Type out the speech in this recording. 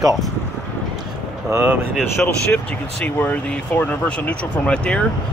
Off. It is shuttle shift. You can see where the forward and reverse and neutral from right there.